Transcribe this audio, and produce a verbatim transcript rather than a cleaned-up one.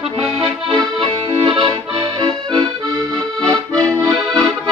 (no speech)